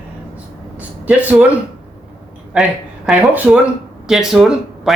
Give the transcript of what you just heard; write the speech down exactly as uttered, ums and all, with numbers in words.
เจ็ดศูนย์ ไอ้ให้หกศูนย์เจ็ดศูนย์ไป